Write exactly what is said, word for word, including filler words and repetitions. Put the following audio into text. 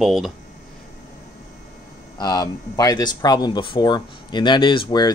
Um, by this problem before, and that is where